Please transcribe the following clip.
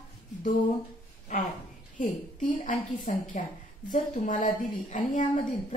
2, 8 हे तीन अंकी संख्या जर तुम्हाला दिली आणि यामधील.